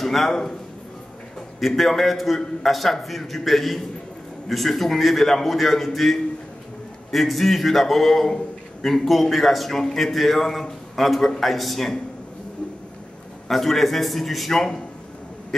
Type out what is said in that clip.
Nationale et permettre à chaque ville du pays de se tourner vers la modernité exige d'abord une coopération interne entre Haïtiens, entre les institutions.